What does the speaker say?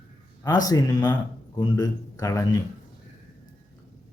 ആ സിനിമ കൊണ്ട് കളഞ്ഞു.